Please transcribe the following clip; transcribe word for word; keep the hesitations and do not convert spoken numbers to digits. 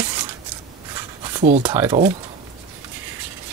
Full title.